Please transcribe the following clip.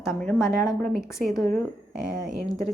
തമിഴും മലയാളം കൂടെ മിക്സ് ചെയ്തൊരു.